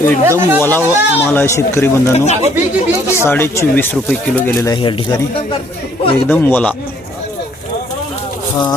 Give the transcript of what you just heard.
एकदम वला माल आहे शेतकरी बंधानो. 24.5 रुपये किलो गेलेला आहे या ठिकाणी, एकदम वला हा.